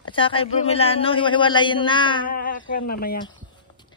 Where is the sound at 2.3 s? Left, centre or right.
Left.